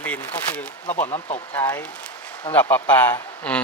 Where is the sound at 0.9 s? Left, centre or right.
Left.